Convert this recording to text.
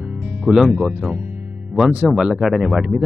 కులం, గోత్రం, వంశం, వల్లకాడనే వాటి మీద.